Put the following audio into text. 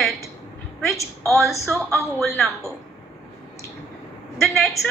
Which also a whole number. The natural